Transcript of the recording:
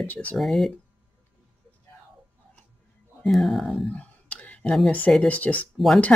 Edges, right? And I'm going to say this just one time.